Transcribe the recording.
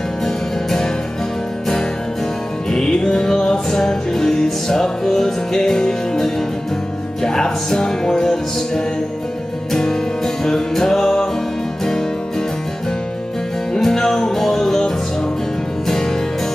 Even Los Angeles suffers occasionally to have somewhere to stay. But no, no more love songs.